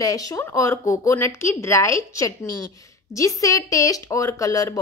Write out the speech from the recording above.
लहसुन और कोकोनट की ड्राई चटनी, जिससे टेस्ट और कलर।